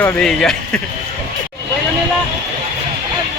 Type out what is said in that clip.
બે ગયા.